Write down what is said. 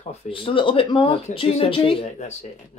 Coffee. Just a little bit more, No, Gina G. That's it.